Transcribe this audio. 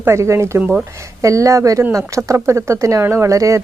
പരിഗണിക്കുമ്പോൾ എല്ലാവരും നക്ഷത്രപ്പൊരുത്തത്തിനാണ് വളരെയധികം.